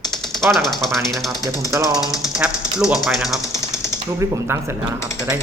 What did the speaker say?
ก็หลักๆประมาณนี้นะครับ เดี๋ยวผมจะลองแคปรูปออกไปนะครับ รูปที่ผมตั้งเสร็จแล้วนะครับ จะได้